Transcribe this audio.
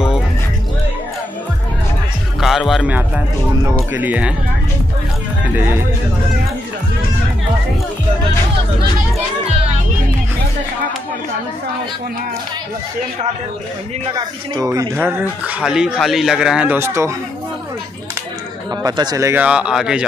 Car वार में आता है तो उन लोगों के लिए है। देखिए तो इधर खाली खाली लग रहा है दोस्तों, अब पता चलेगा आगे जा।